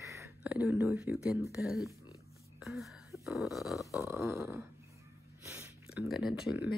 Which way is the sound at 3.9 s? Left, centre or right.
Centre.